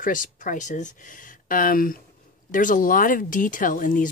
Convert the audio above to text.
Crisp prices. There's a lot of detail in these.